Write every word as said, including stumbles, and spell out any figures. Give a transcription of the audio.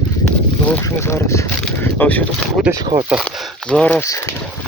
В общем, зараз. А ось тут десь хата. Зараз.